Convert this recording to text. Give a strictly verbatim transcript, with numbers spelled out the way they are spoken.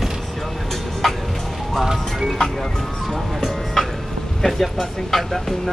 Bendiciones les deseo. Paz, sabiduría, bendiciones les deseo. Que haya paz en cada una.